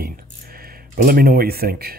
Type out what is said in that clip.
But let me know what you think.